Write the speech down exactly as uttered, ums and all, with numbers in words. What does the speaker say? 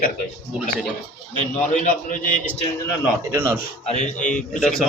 Blue checker. নর হইলো আপনার ওই যে স্ট্যান্ডার্ড নর। এটা নর। আর এই- এই এটা হচ্ছে।